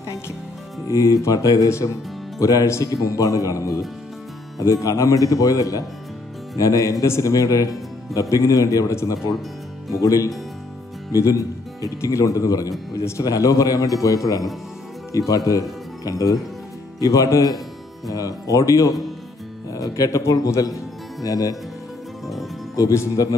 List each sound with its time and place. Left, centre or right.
0.8 s speech: left
22.8 s speech: left